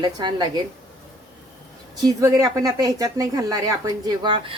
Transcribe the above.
छान लागेल. चीज वगैरे आपण आता ह्याच्यात नाही घालणार आहे. आपण जेव्हा